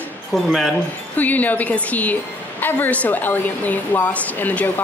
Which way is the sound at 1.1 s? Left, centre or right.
Left.